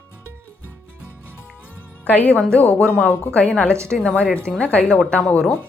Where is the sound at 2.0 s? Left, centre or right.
Left.